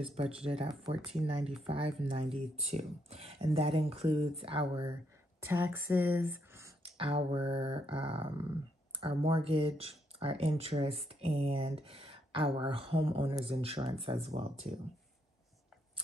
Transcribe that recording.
Is budgeted at $1,495.92, and that includes our taxes, our mortgage, our interest, and our homeowner's insurance as well too.